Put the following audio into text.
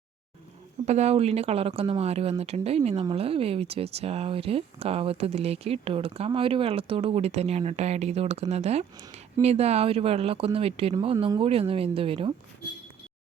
അപ്പോൾ അത് ആ ഉള്ളിന്റെ കളറൊക്കെ ഒന്ന് മാറി വന്നിട്ടുണ്ട്. ഇനി നമ്മൾ വേവിച്ച് വെച്ച ആ ഒരു കാവത്ത് ഇതിലേക്ക് ഇട്ട് കൊടുക്കാം. ആ ഒരു വെള്ളത്തോടു കൂടി തന്നെയാണ് കേട്ടോ ആഡ് ചെയ്ത് കൊടുക്കുന്നത്. ഇനി ഇത് ആ ഒരു വെള്ളമൊക്കെ ഒന്ന് വറ്റി വരുമ്പോൾ ഒന്നും കൂടി ഒന്ന് വെന്ത് വരും.